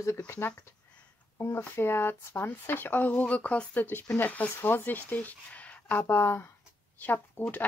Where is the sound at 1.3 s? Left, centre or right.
Left.